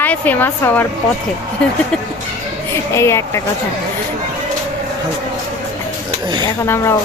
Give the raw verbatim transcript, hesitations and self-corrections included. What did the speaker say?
প্রায় ফেমাস হওয়ার পথে, এই একটা কথা। এখন আমরা।